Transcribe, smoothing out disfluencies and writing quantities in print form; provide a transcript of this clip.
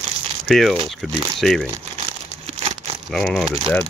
Feels could be deceiving. I don't know, did that